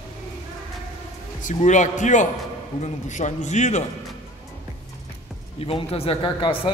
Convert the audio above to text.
Segurar aqui, ó, para não puxar a induzida. E vamos trazer a carcaça.